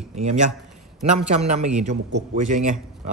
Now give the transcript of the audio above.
anh em nhá. 550.000 cho một cục, ok chưa anh em?